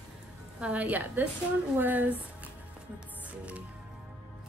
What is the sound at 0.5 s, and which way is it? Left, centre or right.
Speech, right.